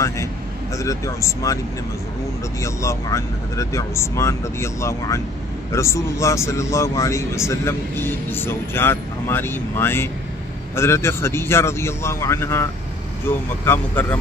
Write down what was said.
हैं, हज़रत उस्मान इब्न मज़ऊन रज़ी अल्लाहु अन्हु, हज़रत उस्मान रज़ी अल्लाहु अन्हु, रसूलुल्लाह सल्लल्लाहु अलैहि वसल्लम की ज़ौजात हमारी माएँ, हज़रत खदीजा रज़ी अल्लाहु अन्हा जो मक्का मुकर्रमा।